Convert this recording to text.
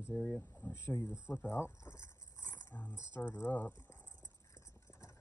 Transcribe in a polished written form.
Area. I'll show you the flip out and start her up.